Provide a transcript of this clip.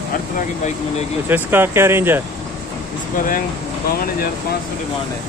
हर तरह की बाइक मिलेगी। अच्छा, इसका क्या रेंज है? इसका रेंज 52,500 डिमांड है।